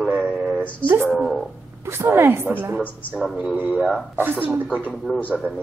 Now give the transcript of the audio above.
Στο. Πού στον έστειλα; Μου έστειλες στη συνομιλία. Αυτός με την κόκκινη μπλούζα δεν.